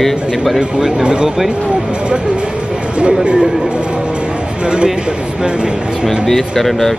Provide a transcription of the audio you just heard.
Lepak dari pukul berapa ni? 9 lebih. 9 lebih. 9 lebih. Sekarang dah.